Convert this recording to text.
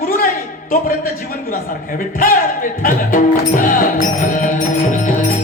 गुरु नाही तोपर्यंत जीवन गुरासारखं आहे. विठ्ठल विठ्ठल.